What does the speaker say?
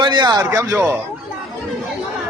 યાર, કેમ છો?